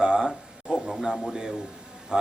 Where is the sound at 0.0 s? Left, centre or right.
Centre.